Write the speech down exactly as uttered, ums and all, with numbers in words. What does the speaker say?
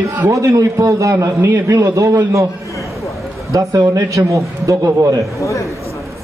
Godinu i pol dana nije bilo dovoljno da se o nečemu dogovore.